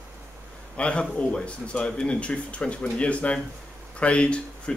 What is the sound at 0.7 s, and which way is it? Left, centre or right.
Speech, centre.